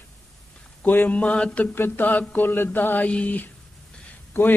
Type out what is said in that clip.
कोई मात पिता कुल दाई, कोई।